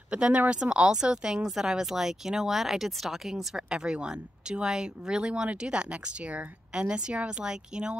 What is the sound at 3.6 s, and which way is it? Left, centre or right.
Speech, centre.